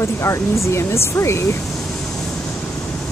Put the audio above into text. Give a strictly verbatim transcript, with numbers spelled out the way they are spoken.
The art museum is free.